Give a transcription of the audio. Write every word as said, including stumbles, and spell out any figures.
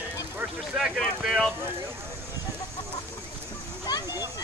First or second infield.